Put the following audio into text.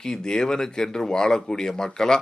தேவனுக்கென்று வாழக்கூடிய மக்களா.